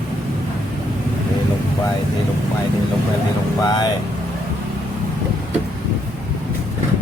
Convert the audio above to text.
เทลงไป เทลงไป เทลงไป เทลงไป